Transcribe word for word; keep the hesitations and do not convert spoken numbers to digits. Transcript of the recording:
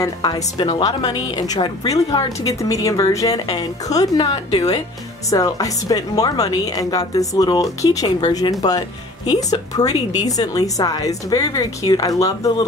And I spent a lot of money and tried really hard to get the medium version and could not do it. So I spent more money and got this little keychain version, but he's pretty decently sized. Very, very cute. I love the little